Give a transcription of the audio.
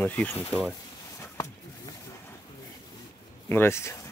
Фиш Николай. Здрасте.